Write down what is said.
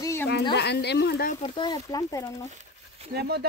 Hemos andado por todo ese plan, pero no.